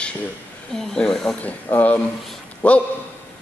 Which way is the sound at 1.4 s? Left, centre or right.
Left.